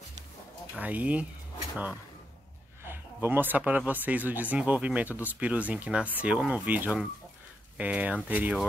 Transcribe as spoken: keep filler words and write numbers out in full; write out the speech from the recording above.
Aí, ó. Vou mostrar para vocês o desenvolvimento dos piruzinhos que nasceu no vídeo é, anterior.